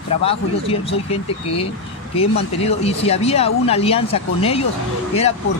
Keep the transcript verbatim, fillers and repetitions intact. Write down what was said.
Trabajo, yo siempre soy gente que, que he mantenido, y si había una alianza con ellos era por